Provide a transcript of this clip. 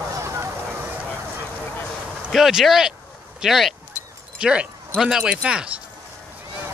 Go, Jarrett! Jarrett! Jarrett, run that way fast.